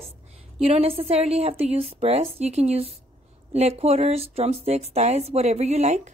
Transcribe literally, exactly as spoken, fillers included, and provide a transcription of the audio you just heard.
You don't necessarily have to use breast. You can use leg quarters, drumsticks, thighs, whatever you like.